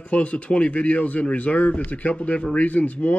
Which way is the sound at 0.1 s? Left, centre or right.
Left.